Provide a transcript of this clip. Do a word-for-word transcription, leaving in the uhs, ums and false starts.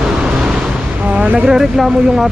Uh, nagrereklamo yung